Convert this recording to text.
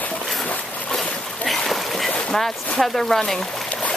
Matt's tether running.